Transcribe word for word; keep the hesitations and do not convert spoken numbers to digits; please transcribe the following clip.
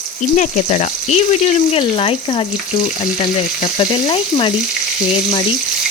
ಇನ್ಯಾಕೆ ತಡ? ಈ ವಿಡಿಯೋ ನಿಮಗೆ ಲೈಕ್ ಆಗಿತ್ತು ಅಂತಂದರೆ ತಪ್ಪದೆ ಲೈಕ್ ಮಾಡಿ, ಶೇರ್ ಮಾಡಿ.